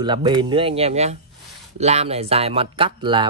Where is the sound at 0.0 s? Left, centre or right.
Centre.